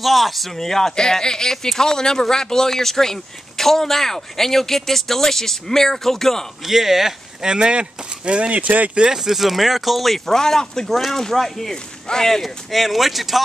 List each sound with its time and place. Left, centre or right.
0.0 s speech: centre
6.7 s speech: centre
7.5 s speech: right
8.9 s speech: centre